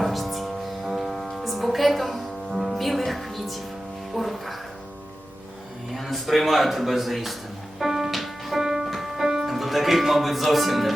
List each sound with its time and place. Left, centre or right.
0.0 s music: centre
5.9 s a man's voice: centre
7.8 s music: centre
8.6 s music: centre
8.9 s music: centre
9.5 s speech: centre